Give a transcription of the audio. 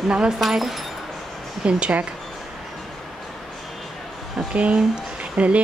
Another side, you can check again, and